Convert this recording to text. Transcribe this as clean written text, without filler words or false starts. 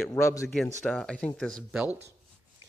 It rubs against, I think, this belt.